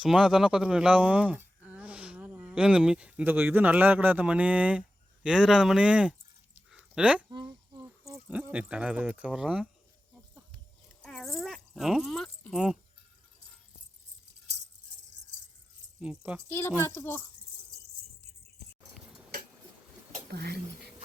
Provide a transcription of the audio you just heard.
சும்மா தானே உட்காந்துருக்கோம் நிலாவும். ஏன் இந்த இது நல்லா இருக்குடா அந்த மணி. ஏதுடா அந்த மணி? ஏ என்னடா இது வைக்க வர்றான்? ம் ம் ம்ப்பா. கீழே பார்த்து போ. பாருங்க.